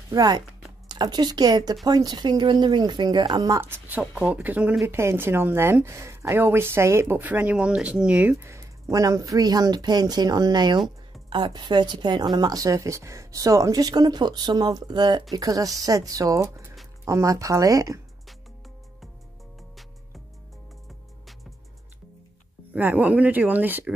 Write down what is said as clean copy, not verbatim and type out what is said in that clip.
Right, I've just gave the pointer finger and the ring finger a matte top coat because I'm going to be painting on them. I always say it, but for anyone that's new, when I'm freehand painting on nail, I prefer to paint on a matte surface. So I'm just going to put some of the Because I Said So on my palette. Right, what I'm going to do on this